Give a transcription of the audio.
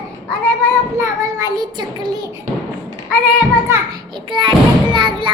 अरे बघा, फ्लावर वाली चकली. अरे बघा, इकडे एक लागला.